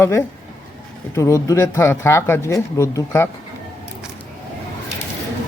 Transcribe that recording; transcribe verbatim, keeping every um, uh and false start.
হবে। একটু রোদ্দুরে থাক আজকে, রোদ্দুর খাক।